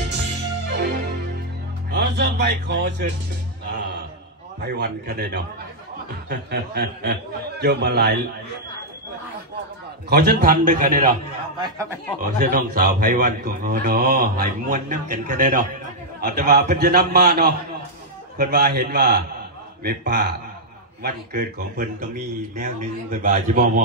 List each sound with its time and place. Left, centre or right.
0.7 s music: right
1.9 s speech: right
4.6 s a man's voice: right
10.0 s a man's voice: right
11.5 s speech: centre
12.2 s a man's voice: right